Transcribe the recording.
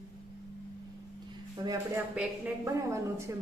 હવે આપણે આ પેકનેક બનાવવાનું છે.